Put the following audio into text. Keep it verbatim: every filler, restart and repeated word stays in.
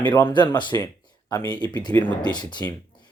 আমি রমজান মাসে আমি এই পৃথিবীর মধ্যে এসেছি।